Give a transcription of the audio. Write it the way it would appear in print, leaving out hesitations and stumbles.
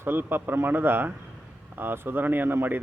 ಸ್ವಲ್ಪ ಪ್ರಮಾಣದ ಸುಧಾರಣೆಯನ್ನು ಮಾಡಿದೆ.